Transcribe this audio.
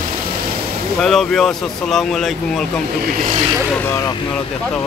Hello viewers, আসসালামু আলাইকুম, welcome to British BD Blogger. আপনারা দেখতা।